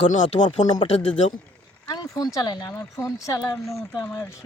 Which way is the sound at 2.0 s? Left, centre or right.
Left.